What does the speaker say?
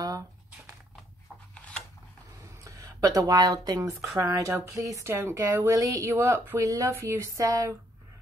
But the wild things cried, "Oh, please don't go. We'll eat you up. We love you so."